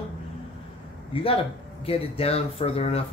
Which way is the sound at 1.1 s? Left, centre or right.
Left.